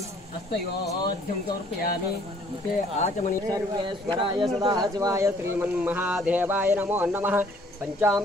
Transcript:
హస్తయోర్ఘ్యం సమర్పయామి. ముఖే ఆచమని సర్వేశ్వరాయ సదాశివాయ శ్రీమన్మహాదేవాయ నమో నమః.